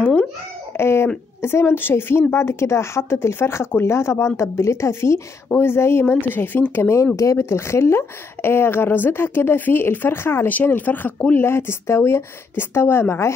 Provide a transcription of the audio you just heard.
زي ما أنتم شايفين بعد كده حطت الفرخة كلها، طبعا تبلتها فيه، وزي ما أنتم شايفين كمان جابت الخلة غرزتها كده في الفرخة علشان الفرخة كلها تستوى معاها.